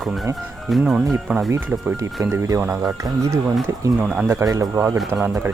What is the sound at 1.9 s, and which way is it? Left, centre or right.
Speech, right.